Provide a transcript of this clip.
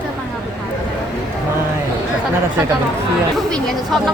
เจอกันงานสุดท้าย ไม่ น่าจะเจอกันบนเครื่อง เครื่องบินไงฉันชอบนั่ง